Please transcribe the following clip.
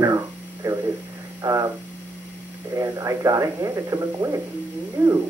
No. There it is. And I gotta hand it to McGuinn. He knew.